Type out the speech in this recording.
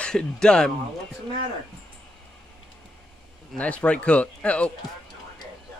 Done. What's the matter? Nice right cook. Uh oh.